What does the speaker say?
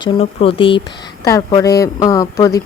জন্য প্রদীপ, তারপরে প্রদীপ।